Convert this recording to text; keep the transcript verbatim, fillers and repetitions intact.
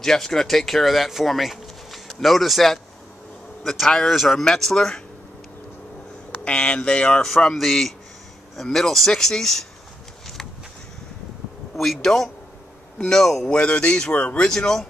Jeff's going to take care of that for me. Notice that the tires are Metzeler, and they are from the middle sixties. We don't know whether these were original.